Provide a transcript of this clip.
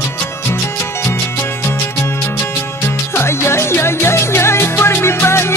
Ay, ay, ay, ay, ay, por mi país.